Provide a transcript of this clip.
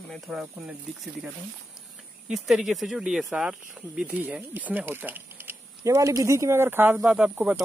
मैं थोड़ा आपको नज़दीक से दिखाता हूँ। इस तरीके से जो DSR विधि है इसमें होता है। ये वाली विधि की मैं अगर खास बात आपको बताऊँ।